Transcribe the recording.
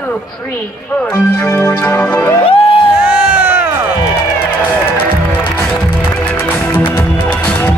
2, 3, 4.